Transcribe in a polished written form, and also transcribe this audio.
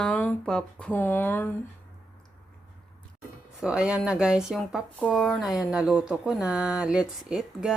Ang popcorn. So, ayan na guys yung popcorn. Ayan, naluto ko na. Let's eat, guys.